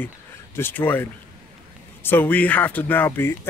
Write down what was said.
Destroyed. So we have to now be